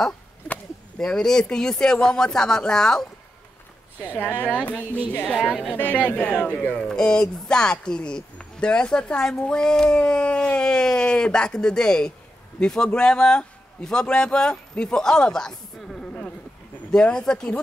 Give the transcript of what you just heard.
There it is. Can you say it one more time out loud? Shadrach, Meshach, and Abednego. Exactly. There is a time way back in the day, before Grandma, before Grandpa, before all of us. There is a king.